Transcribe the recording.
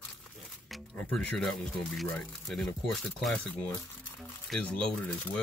I'm pretty sure that one's gonna be right. And then of course the classic one is loaded as well.